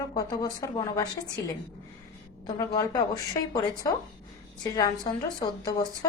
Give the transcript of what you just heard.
কত বছর বনবাসে ছিলেন? তোমরা গল্পে অবশ্যই পড়েছ, শ্রীরামচন্দ্র 14 বছর।